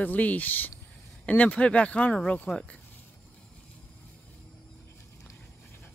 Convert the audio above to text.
Leash and then put it back on her real quick.